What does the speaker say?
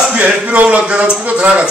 ქვია ერთპიროვნულად გადავწყვიტოთ რაღაც.